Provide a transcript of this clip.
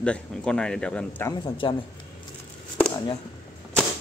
Đây, những con này đẹp tầm 80% này. Đó nhá.